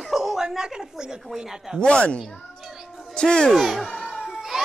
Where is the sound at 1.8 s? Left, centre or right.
Left.